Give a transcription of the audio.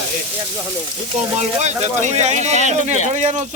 સૂકો માલ હોય. તું અહીંનો જ છો ને, ઠળિયાનો જ.